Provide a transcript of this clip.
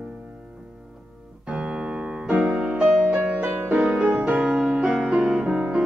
(no speech)